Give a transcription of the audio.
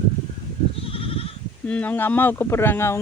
அவங்க அம்மாவை கூப்பிட்றாங்க. அவங்க.